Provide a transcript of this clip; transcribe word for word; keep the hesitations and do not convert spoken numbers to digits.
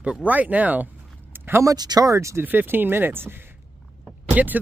But right now, how much charge did fifteen minutes get to